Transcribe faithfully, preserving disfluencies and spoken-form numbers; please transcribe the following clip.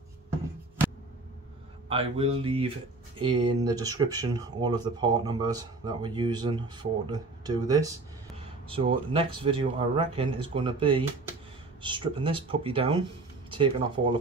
I will leave in the description all of the part numbers that we're using for to do this. So the next video I reckon is gonna be stripping this puppy down, taking off all the